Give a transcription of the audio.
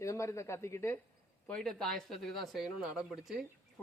இது மாதிரி இதை கத்திக்கிட்டு போயிட்டு தான் இஷ்டத்துக்கு தான் செய்யணும்னு அடம் பிடிச்சி.